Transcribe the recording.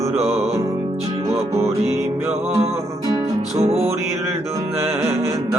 그럼 지워버리면 소리를 듣네.